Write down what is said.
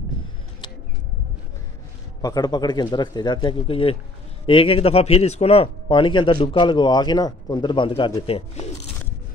पकड़ पकड़ के अंदर रखते जाते हैं, क्योंकि ये एक एक दफ़ा फिर इसको ना पानी के अंदर डुबका लगवा के ना तो अंदर बंद कर देते हैं।